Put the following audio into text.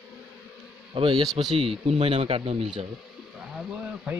अब यसपछि कुन महिनामा काट्न मिल्छ? अब खै।